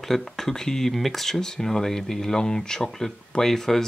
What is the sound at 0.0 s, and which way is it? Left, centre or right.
Speech, centre.